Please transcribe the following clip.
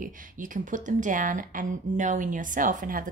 You can put them down and know in yourself and have the